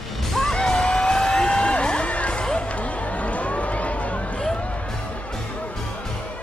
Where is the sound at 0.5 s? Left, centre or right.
Left.